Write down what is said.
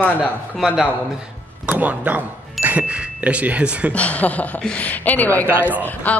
Come on down. Come on down, woman. Come on down. There she is. Anyway, guys,